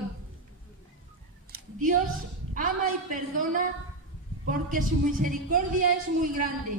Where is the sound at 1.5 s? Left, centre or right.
Right.